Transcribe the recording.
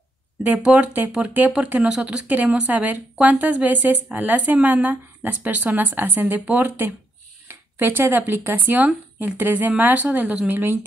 Deporte, ¿por qué? Porque nosotros queremos saber cuántas veces a la semana las personas hacen deporte. Fecha de aplicación, el 3 de marzo del 2021.